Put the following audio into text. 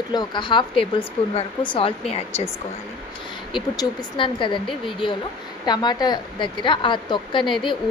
ఒక half table spoon వరకు సాల్ట్ని యాడ్ చేసుకోవాలి. ఇప్పుడు చూపిస్తున్నాను కదండి వీడియోలో, టమాటా దగ్గర ఆ తొక్క అనేది.